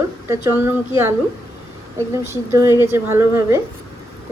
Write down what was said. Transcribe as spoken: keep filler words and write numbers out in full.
এটা চন্দ্রমুখী আলু একদম সিদ্ধ হয়ে গেছে ভালোভাবে।